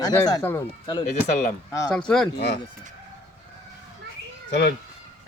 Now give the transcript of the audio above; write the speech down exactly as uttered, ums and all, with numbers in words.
চালুন। এই যে চাললাম। চালছেন। ঠিক আছে। চলুন।